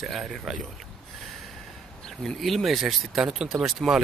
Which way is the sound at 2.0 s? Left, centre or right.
Centre.